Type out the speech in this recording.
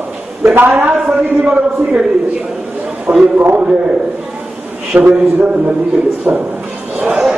ये कायनात सजी थी मगर उसी के लिए। और ये कौन है? शब हिजरत नबी के बिस्तर।